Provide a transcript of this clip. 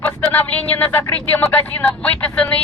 Постановления на закрытие магазинов, выписанные.